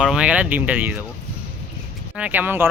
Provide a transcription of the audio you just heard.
গরম হয়ে গেলে ডিমটা দিয়ে দেবো। হ্যাঁ, কেমন গরম।